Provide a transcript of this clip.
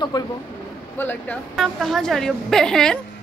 নকৰিব। ব'লক। आप कहाँ जा रही हो बहन?